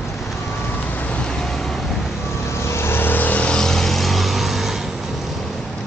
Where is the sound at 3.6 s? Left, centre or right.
Centre.